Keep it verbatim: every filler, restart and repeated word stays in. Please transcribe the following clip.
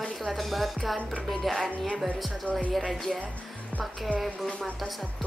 Ini kelihatan banget kan perbedaannya, baru satu layer aja. Pakai bulu mata satu.